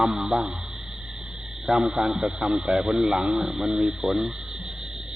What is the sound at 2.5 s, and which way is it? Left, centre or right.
Speech, centre.